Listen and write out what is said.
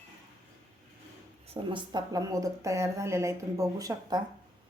असं मस्त आपला मोदक तयार झालेला आहे, तुम्ही बघू शकता.